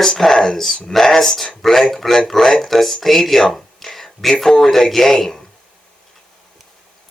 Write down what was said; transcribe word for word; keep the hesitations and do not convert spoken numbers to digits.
Fans massed blank blank blank the stadium before the game.